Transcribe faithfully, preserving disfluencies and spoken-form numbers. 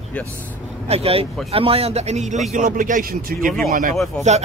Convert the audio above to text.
Yes. Okay. Am I under any legal obligation to give you my name? However, so,